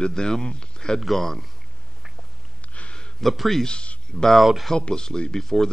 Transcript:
Them had gone. The priests bowed helplessly before the